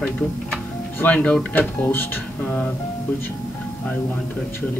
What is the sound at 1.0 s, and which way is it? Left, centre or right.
Speech, centre.